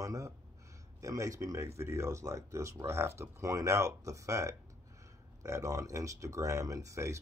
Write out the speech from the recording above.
Up, it makes me make videos like this where I have to point out the fact that on Instagram and Facebook,